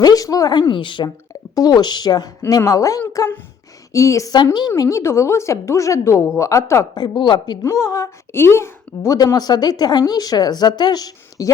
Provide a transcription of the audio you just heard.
Вийшло раніше. Площа немаленька, і самій мені довелося б дуже довго. А так прибула підмога, і будемо садити раніше, зате ж я.